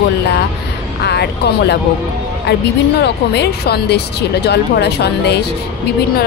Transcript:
রসগোল্লা আর কমলাভোগ, আর বিভিন্ন রকমের সন্দেশ ছিল, জলভরা সন্দেশ, বিভিন্ন।